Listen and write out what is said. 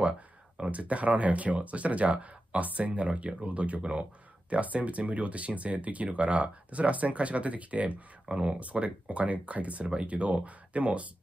は、絶対払わないわけよ。そしたらじゃあ、斡旋になるわけよ、労働局の。で、斡旋別に無料で申請できるから、でそれ斡旋会社が出てきて、そこでお金解決すればいいけど、でも、